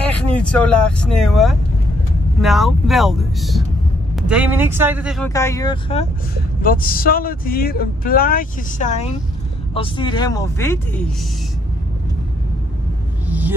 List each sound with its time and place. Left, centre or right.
0.0 s speech: centre